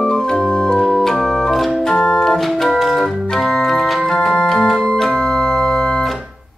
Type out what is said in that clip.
(no speech)